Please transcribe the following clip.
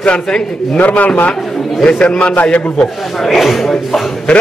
35 normalement seen mandat yeggul foofu.